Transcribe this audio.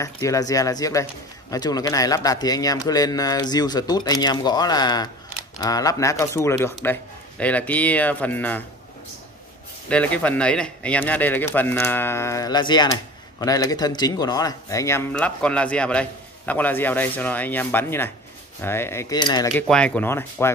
Tia laser là giết đây. Nói chung là cái này lắp đặt thì anh em cứ lên Diêu Stud anh em gõ là lắp ná cao su là được. Đây, đây là cái phần, đây là cái phần ấy này anh em nhá, đây là cái phần laser này, còn đây là cái thân chính của nó này. Đấy, anh em lắp con laser vào đây, lắp con laser vào đây cho nó anh em bắn như này. Đấy, cái này là cái quai của nó này, quai.